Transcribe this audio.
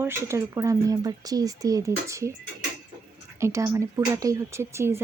সেটার উপর আমি আবার চিজ দিয়ে দিচ্ছি। এটা মানে পুরাটাই হচ্ছে চিজ।